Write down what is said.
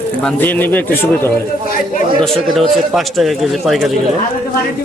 দিয়ে নিবে একটু সুবিধা হয়। দর্শক, এটা হচ্ছে 5 টাকা কেজি পাইকারি গেল।